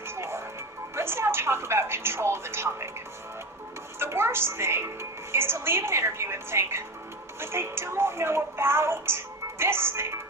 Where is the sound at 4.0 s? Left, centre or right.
Right.